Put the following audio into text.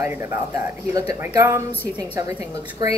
Excited about that. He looked at my gums. He thinks everything looks great.